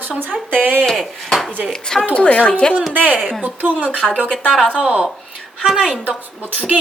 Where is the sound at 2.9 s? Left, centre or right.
Right.